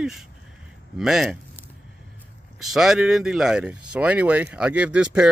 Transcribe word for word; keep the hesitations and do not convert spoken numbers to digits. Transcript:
Man, excited and delighted. So anyway, I give this pair.